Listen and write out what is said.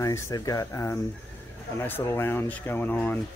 Nice. They've got a nice little lounge going on.